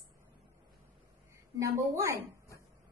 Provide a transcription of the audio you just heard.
Number 1.